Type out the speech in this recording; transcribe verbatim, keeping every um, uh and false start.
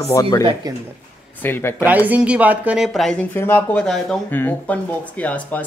बहुत बढ़िया। पैक के अंदर। Seal pack. Pricing की बात करें, प्राइसिंग फिर मैं आपको बता देता हूँ, ओपन बॉक्स के आसपास।